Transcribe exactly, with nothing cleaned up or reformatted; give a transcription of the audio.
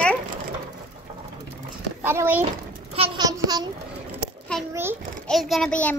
By the way, Hen Hen Hen Henry is gonna be in.